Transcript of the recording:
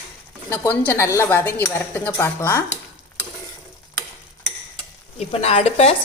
இன்னும் கொஞ்சம் நல்லா வதங்கி வரட்டுங்க, பார்க்கலாம். இப்போ நான் அடுப்பை